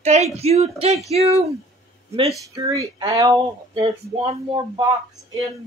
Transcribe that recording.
Thank you, thank you, MysteryOwl. There's one more box in